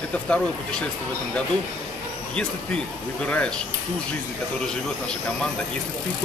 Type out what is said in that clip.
Это второе путешествие в этом году. Если ты выбираешь ту жизнь, которой живет наша команда, если ты